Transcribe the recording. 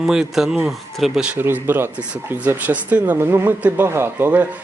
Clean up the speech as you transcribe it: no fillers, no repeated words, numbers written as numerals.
Мита, ну, треба ще розбиратися тут з запчастинами. Ну, мити багато, але.